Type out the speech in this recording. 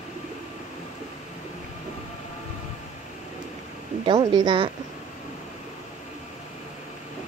Don't do that.